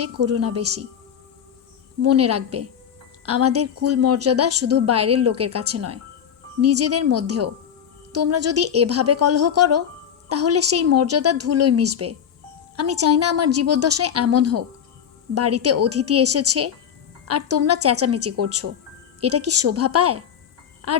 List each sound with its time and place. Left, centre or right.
0.0 s a woman's voice: right
2.0 s a woman's voice: right